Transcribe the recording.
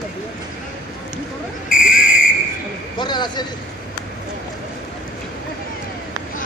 Corre, Araceli.